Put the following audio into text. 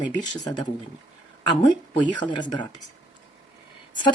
Найбільше задоволення. А ми поїхали розбиратись.